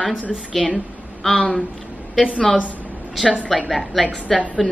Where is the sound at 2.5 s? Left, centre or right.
Left.